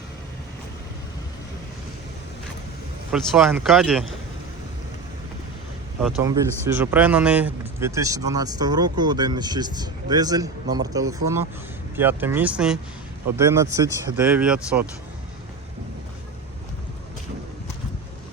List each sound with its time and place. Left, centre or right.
3.1 s speech: centre
6.0 s a man's voice: centre